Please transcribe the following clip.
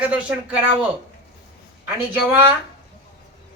मार्गदर्शन करावं. आणि जेव्हा